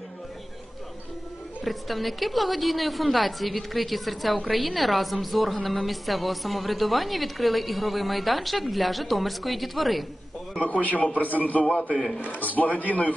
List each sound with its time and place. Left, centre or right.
1.6 s a woman's voice: centre
10.7 s a man's voice: left
11.7 s a man's voice: left
12.3 s a man's voice: left